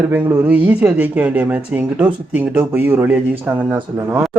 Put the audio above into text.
பெங்களூரு ஈஸியாக ஜெயிக்க வேண்டிய மேட்ச் எங்கிட்டோ சுற்றி எங்கிட்டோ போய் ஒரு வழியாக ஜெயிச்சிட்டாங்கன்னு தான் சொல்லணும்.